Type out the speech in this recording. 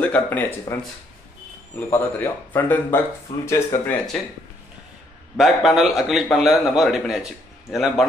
Cut பண்ணியாச்சு friends, உங்களுக்கு பார்த்தா தெரியும். Front and back full size cut பண்ணியாச்சு. Back panel acrylic பேனலை நம்ம ரெடி பண்ணியாச்சு. எல்லாம்.